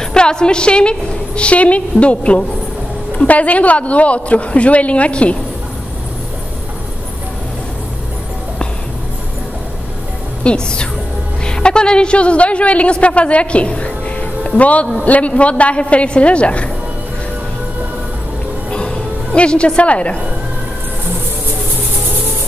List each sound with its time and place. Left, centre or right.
0.0 s a woman's voice: centre
10.4 s a woman's voice: centre
18.7 s music: centre